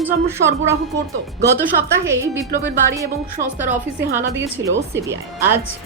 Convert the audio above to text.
সরবরাহ করত। গত সপ্তাহেই বিপ্লবের বাড়ি এবং সংস্থার অফিসে হানা দিয়েছিল সিবিআই। আজ